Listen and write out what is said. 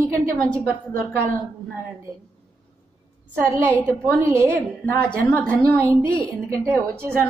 మీకంటే మంచి భర్త దొరకాలనుకుంటున్నానండి. సర్లే అయితే పోనీలే, నా జన్మ ధన్యమైంది, ఎందుకంటే వచ్చేసాను.